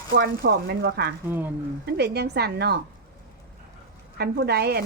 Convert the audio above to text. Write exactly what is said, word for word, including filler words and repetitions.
ก่อนพร้อมแม่นบ่ค่ะ แม่น มันเป็นจังซั่นเนาะคันผู้ใดอั่น